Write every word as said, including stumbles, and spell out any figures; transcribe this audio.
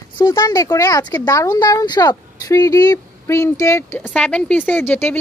সুলতান ডেকোরে আজকে দারুণ দারুণ সব three D printed seven পিসের যে টেবিল।